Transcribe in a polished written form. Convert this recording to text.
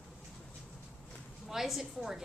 Why is it 4 again?